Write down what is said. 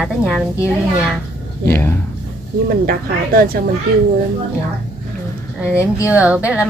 Tới nhà mình kêu vô nhà. Dạ. Nhưng mình đọc họ tên xong mình kêu. Dạ. Em kêu rồi bé Lâm.